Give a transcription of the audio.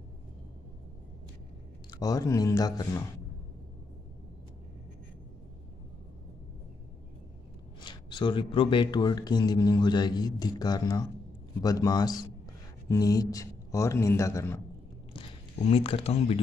और निंदा करना। सो रिप्रोबेट वर्ड की हिंदी मीनिंग हो जाएगी धिक्कारना, बदमाश, नीच और निंदा करना। उम्मीद करता हूँ वीडियो।